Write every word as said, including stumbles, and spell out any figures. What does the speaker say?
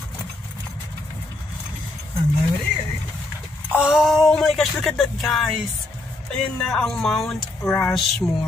And there it is. Oh my gosh, look at that, guys. Ayan na ang Mount Rushmore.